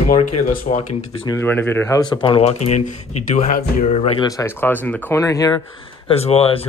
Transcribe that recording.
Market, let's walk into this newly renovated house. Upon walking in, you do have your regular size closet in the corner here, as well as your